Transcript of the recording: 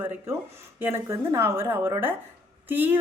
வரைக்கும் எனக்கு வந்து நான் ஒரு அவரோட தீவிர.